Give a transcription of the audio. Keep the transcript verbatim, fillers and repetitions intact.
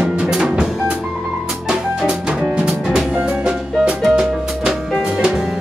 (no speech)